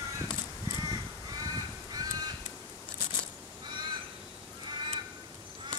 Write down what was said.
(no speech)